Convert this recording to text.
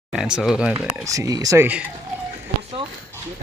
And so, si Sir.